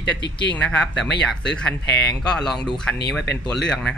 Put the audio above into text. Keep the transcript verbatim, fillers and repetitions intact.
จะ jigging นะครับ แต่ไม่อยากซื้อคันแพงก็ลองดูคันนี้ไว้เป็นตัวเลือกนะครับ